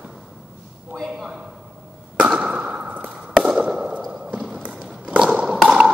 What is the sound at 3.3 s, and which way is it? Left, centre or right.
Fireworks, centre.